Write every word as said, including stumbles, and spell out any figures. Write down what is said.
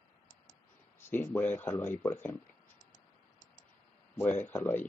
¿Sí? Voy a dejarlo ahí, por ejemplo. Voy a dejarlo ahí.